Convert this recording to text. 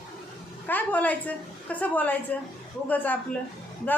काय बोलायचं, कसं बोलायचं, उगाच आपलं. जाऊ.